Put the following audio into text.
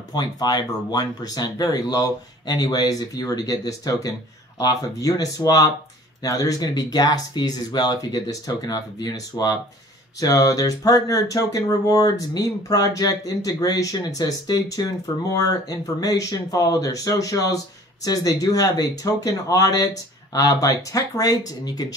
0.5 or 1%, very low anyways, if you were to get this token off of Uniswap. Now there's going to be gas fees as well if you get this token off of Uniswap. So there's partner token rewards, meme project integration. It says stay tuned for more information, follow their socials. It says they do have a token audit by TechRate, and you can